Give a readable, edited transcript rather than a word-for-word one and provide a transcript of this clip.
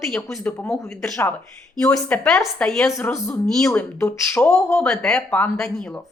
Якусь допомогу від держави. І ось тепер стає зрозумілим, до чого веде пан Данілов.